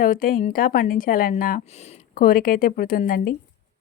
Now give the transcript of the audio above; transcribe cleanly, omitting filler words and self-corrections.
అయితే ఇంకా పండించాలన్న కోరిక అయితే పుడుతుందండి.